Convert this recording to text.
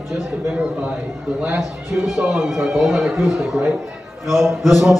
Just to verify, the last two songs are both on acoustic, right? No, this one's.